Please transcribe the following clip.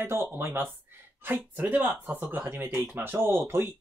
いと思います。はい。それでは早速始めていきましょう。問い。